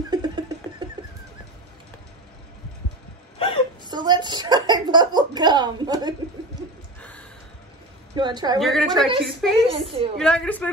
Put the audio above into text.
So let's try bubble gum. You want to try one? You're going to try toothpaste? What am I spitting into? You're not going to spit